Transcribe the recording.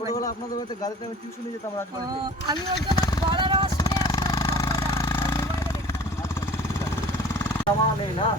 ছোটবেলা আপনাদের বাড়িতে গাড়িতে আমি টিউশনে যেতাম রাজবাড়িতে। আমি ওর জন্য গলার আওয়াজ শুনে আসলাম। মোবাইলে দেখতাম। আমার নেই না।